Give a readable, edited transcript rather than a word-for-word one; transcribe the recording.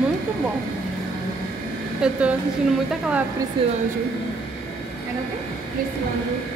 Muito bom. Eu tô assistindo muito aquela Priscila Anjo. Era o quê? Priscila Anjo.